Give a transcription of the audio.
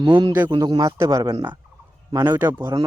মোম দিয়ে কিন্তু মারতে পারবেন না, মানে ওইটা ভরানো।